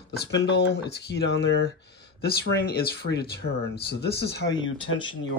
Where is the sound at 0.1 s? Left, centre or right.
Left.